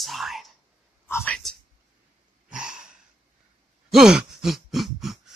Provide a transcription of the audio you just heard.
Side of it.